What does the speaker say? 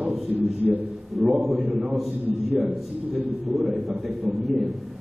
Cirurgia loco-regional, cirurgia citorredutora, hepatectomia.